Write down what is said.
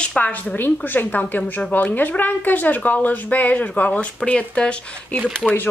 Pares de brincos, então temos as bolinhas brancas, as golas bege, as golas pretas e depois